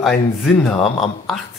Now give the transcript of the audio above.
Einen Sinn haben. Am